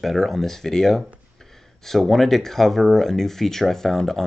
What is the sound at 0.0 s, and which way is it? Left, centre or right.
Speech, centre.